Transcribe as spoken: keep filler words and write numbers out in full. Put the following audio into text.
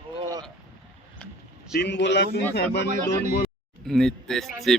तीन बोलातून साहेबांनी दोन बोल. नितेशची.